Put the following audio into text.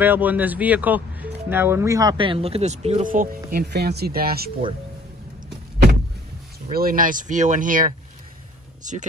Available in this vehicle. Now when we hop in, look at this beautiful and fancy dashboard. It's a really nice view in here. So you can